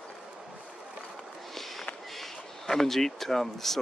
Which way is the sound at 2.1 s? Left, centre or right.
Centre.